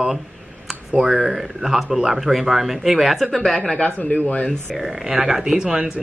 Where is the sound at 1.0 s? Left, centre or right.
Centre.